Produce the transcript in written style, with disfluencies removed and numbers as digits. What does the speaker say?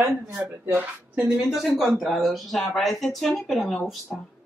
Mira el precio. Sentimientos encontrados. O sea, me parece choni, pero me gusta.